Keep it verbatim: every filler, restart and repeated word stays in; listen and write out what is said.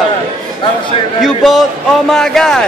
You both, oh my God.